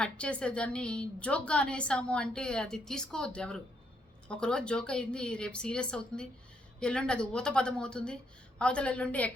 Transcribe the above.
Hurt చేసేదాన్ని జోక్గా అనేసాము అంటే అది తీసుకోవద్దు ఎవరు. ఒకరోజు జోక్ అయింది, రేపు సీరియస్ అవుతుంది, ఎల్లుండి అది ఊత పదం అవుతుంది, అవతల ఎల్లుండి.